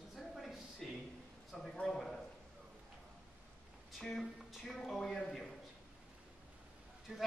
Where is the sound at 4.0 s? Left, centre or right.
Centre.